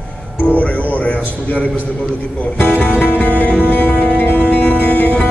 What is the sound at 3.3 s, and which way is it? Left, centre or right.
Music, left.